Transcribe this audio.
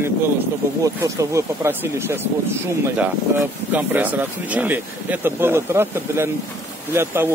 Было, чтобы вот то, что вы попросили сейчас, вот шумный компрессор отключили, это был трактор для того.